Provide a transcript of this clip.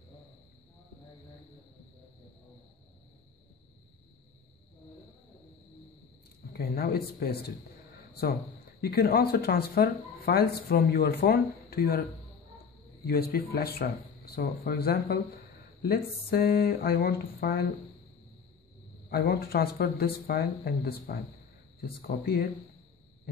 Okay, now it's pasted. So you can also transfer files from your phone to your USB flash drive. So for example, let's say I want to transfer this file and this file. Just copy it.